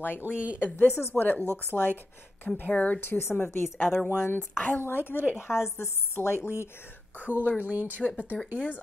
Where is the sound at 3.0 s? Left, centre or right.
Left.